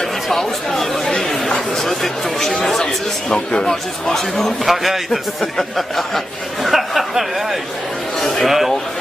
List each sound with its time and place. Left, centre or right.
0.3 s chatter: centre
2.4 s speech: centre
4.6 s a man's voice: centre
8.5 s a man's voice: centre